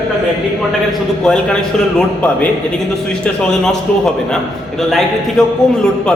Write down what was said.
একটা ম্যাগনেট কন্ট্যাক্টের শুধু coil কানেকশনের load পাবে, এতে কিন্তু সুইচটা সহজে নষ্টও হবে না। এটা লাইটের থেকেও কম লোড পাবে।